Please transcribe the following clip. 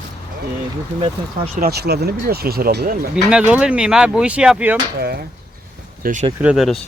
Hükümetin kaç lira açıkladığını biliyorsunuz herhalde, değil mi? Bilmez olur muyum abi, bu işi yapıyorum. He. Teşekkür ederiz.